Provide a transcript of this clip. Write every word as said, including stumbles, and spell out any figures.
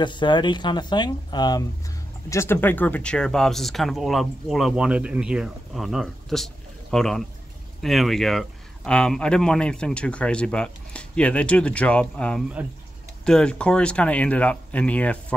To thirty kind of thing. Um, just a big group of cherry barbs is kind of all I all I wanted in here. Oh no, this, hold on. There we go. Um, I didn't want anything too crazy, but yeah, they do the job. Um, the Corys kind of ended up in here from.